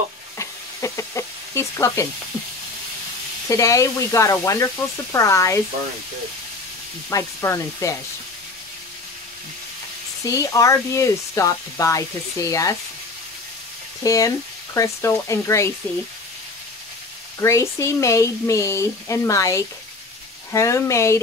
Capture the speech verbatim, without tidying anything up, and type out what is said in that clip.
He's cooking. Today we got a wonderful surprise. Burning fish. Mike's burning fish. C R View stopped by to see us. Tim, Crystal, and Gracie. Gracie made me and Mike homemade